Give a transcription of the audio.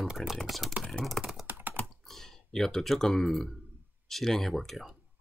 Printing something. 이것도 조금 실행해 볼게요.